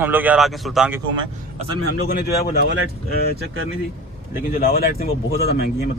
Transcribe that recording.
हम लोग यार आगे सुल्तान के खूह में। असल में हम लोगों ने जो है वो लावा लाइट चेक करनी थी, लेकिन जो लावा लाइट्स हैं वो बहुत ज़्यादा महंगी हैं।